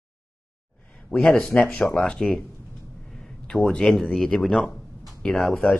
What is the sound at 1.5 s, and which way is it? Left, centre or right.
Speech, centre.